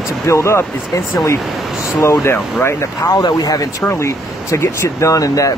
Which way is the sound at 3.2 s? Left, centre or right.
Left.